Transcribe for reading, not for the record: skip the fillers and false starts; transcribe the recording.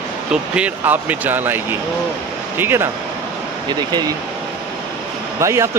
तो फिर आप में जान आएगी, ठीक है ना। ये देखें जी भाई, आप तो।